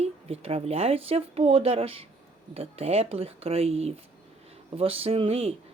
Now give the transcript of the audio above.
Відправляються в подорож до теплих країв. Восени.